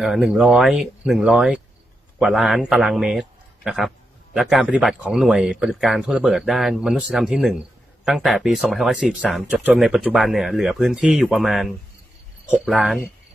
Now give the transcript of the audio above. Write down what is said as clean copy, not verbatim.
100 กว่าล้านตารางเมตรนะครับ และการปฏิบัติของหน่วยปฏิบัติการทุ่นระเบิดด้านมนุษยธรรมที่ 1 ตั้งแต่ปี 2543 จนในปัจจุบันเนี่ยเหลือพื้นที่อยู่ประมาณ 6 ล้าน